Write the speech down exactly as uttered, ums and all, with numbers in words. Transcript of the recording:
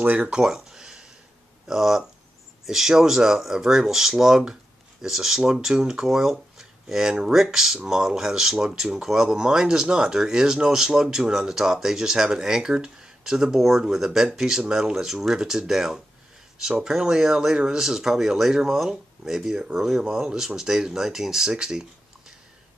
Coil. Uh, it shows a, a variable slug. It's a slug-tuned coil, and Rick's model had a slug-tuned coil, but mine does not. There is no slug tune on the top. They just have it anchored to the board with a bent piece of metal that's riveted down. So apparently uh, later, this is probably a later model, maybe an earlier model. This one's dated nineteen sixty.